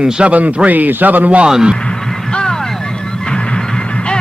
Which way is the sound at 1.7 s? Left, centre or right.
Centre.